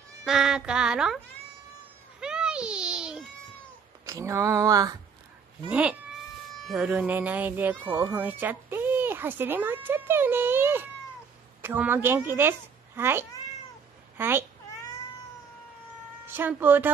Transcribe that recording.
マカロン。はい。昨日はね、夜寝ないで興奮しちゃって走り回っちゃったよね。今日も元気です。はい。はい。シャンプー。